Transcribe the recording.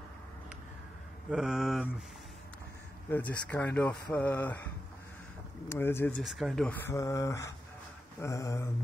This kind of.